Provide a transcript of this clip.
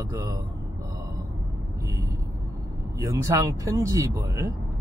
이 영상 편집을